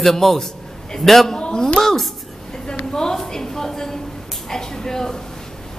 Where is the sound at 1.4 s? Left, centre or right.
Left.